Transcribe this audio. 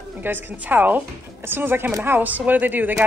You guys can tell as soon as I came in the house, so what did they do? They got